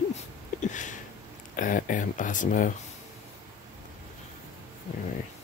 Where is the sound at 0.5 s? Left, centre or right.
Left.